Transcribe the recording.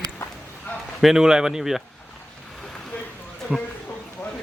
เมนูอะไรวันนี้เบียร์?